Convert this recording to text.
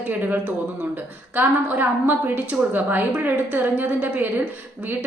കേടുകൾ തോന്നുന്നുണ്ട്. കാരണം ഒരമ്മ പിടിച്ചു കൊടുക്കുക, ബൈബിൾ എടുത്തെറിഞ്ഞതിന്റെ പേരിൽ വീട്ടിൽ.